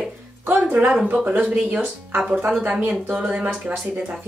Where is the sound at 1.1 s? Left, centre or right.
Right.